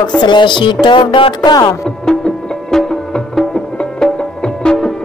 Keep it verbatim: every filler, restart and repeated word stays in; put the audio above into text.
Slash youtube dot com.